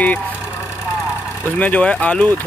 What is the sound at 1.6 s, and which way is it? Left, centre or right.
Speech, centre.